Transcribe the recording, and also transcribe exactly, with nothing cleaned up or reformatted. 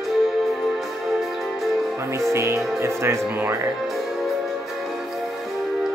Let me see if there's more.